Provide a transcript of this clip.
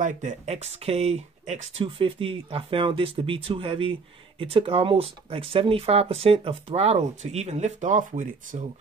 Like the XK X250, I found this to be too heavy. It took almost like 75% of throttle to even lift off with it. So